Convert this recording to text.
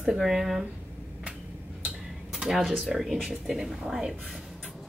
Instagram. Y'all just very interested in my life.